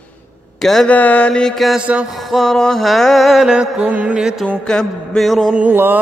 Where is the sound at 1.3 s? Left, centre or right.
Centre.